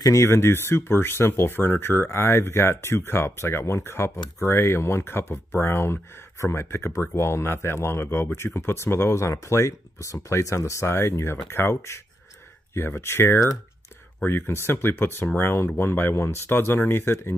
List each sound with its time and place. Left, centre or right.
0.2 s speech: left